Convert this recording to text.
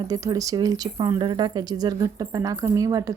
थोडीशी वेलची पावडर टाकायची. जर घट्टपणा कमी वाटत.